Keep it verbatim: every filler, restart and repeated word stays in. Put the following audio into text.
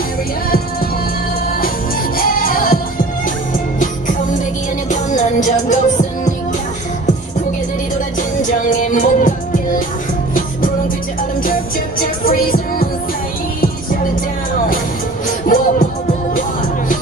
Area. 컴백이 아니야 떠난 적 없으니까 고개들이 돌아 진정해 못 걷길라 분홍빛의 얼음 drip drip drip freeze on sight. Shut it down. What what what what.